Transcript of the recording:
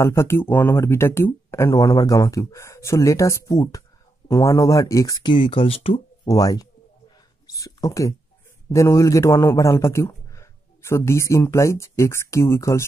Alpha q, 1 over beta q and 1 over gamma q. So let us put 1 over xq equals to y. So, okay, then we will get 1 over alpha q. So this implies xq equals